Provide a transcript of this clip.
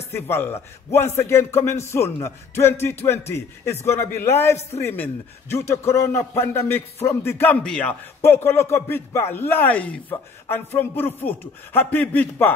Festival. Once again, coming soon, 2020. It's gonna be live streaming due to corona pandemic from the Gambia, Pokoloko Beach Bar live, and from Brufut, Happy Beach Bar.